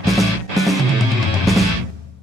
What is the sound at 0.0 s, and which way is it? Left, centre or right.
Music, centre.